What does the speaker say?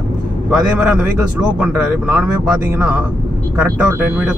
இப்போ அதே மாதிரி அந்த வெஹிக்கிள் ஸ்லோ பண்ணுறாரு. இப்போ நானுமே பார்த்தீங்கன்னா கரெக்டாக ஒரு 10 மீட்டர்ஸ்.